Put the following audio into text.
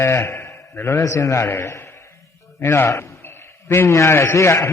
ဒီလိုလဲစဉ်းစားတယ်။အဲတော့ပညာတဲ့ရှေးက